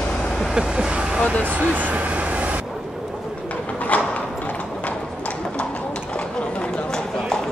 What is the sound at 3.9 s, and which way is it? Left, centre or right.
Clip-clop, left.